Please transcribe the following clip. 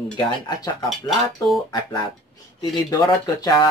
Pinggan at saka plato, ay plato, tinidor at